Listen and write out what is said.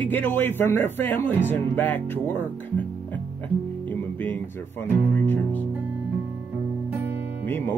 To get away from their families and back to work. Human beings are funny creatures. Me,